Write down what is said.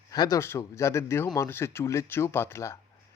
হ্যাঁ দর্শক, যাদের দেহ মানুষের চুলের চেয়েও পাতলা।